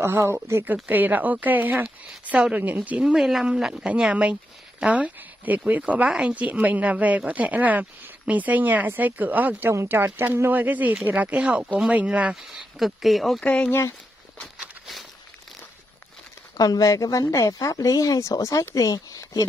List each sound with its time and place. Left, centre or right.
0.0 s speech: right
0.8 s speech: right
3.0 s speech: centre; by 9.7 s right
9.7 s speech: right; by 12.6 s centre
12.7 s speech: centre
13.4 s speech: centre
16.5 s speech: left